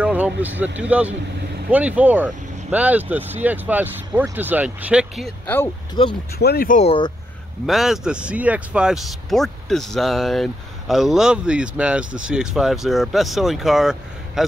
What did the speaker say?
Own home. This is a 2024 Mazda CX-5 Sport Design. Check it out. 2024 Mazda CX-5 Sport Design. I love these Mazda CX-5s. They're our best-selling car. Has